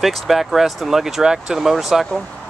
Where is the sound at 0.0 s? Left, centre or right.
Centre.